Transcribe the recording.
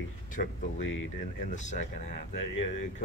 Took the lead in the second half. That